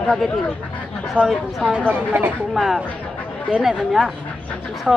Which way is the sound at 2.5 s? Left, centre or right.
Centre.